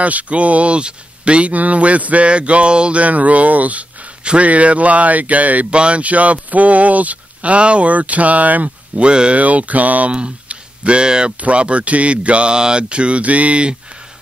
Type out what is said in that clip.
Schools, beaten with their golden rules, treated like a bunch of fools. Our time will come. Their propertied God to thee.